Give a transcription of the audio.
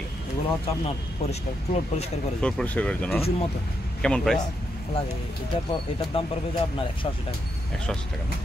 এগুলো হচ্ছে আপনার পরিষ্কার, ফ্লোর পরিষ্কার করে, ফ্লোর পরিষ্কার করার জন্য। টিস্যুর মতো। কেমন প্রাইস লাগে? এটার দাম পড়বে যে আপনার 180 টাকা। 180 টাকা না?